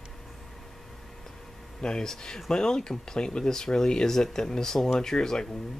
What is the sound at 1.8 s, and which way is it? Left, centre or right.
Speech, centre.